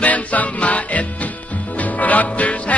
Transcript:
Been something I ate. The doctors.